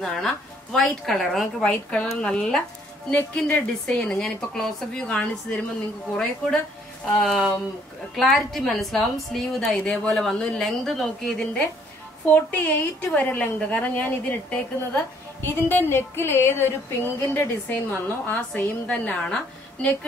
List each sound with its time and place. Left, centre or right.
0.0 s a woman's voice: centre
1.6 s a woman's voice: centre
7.1 s a woman's voice: centre
12.4 s a woman's voice: left